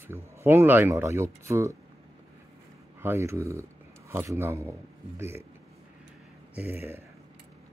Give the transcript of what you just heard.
本来なら4つ入るはずなので、